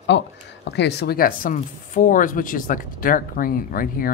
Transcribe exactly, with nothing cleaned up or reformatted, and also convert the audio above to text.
Oh, okay, so we got some fours, which is like dark green right here.